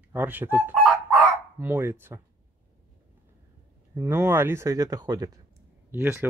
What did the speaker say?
Арчи тут моется. Ну, а Алиса где-то ходит. Если